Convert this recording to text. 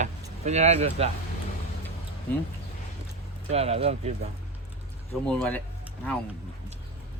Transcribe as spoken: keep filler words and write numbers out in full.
เป็นยังไงเดือดอะ หืม เชื่ออะไรเรื่องคลิปอ่ะ สมมุติว่าเนี่ยเฮา